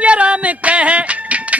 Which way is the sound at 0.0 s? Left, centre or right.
Right.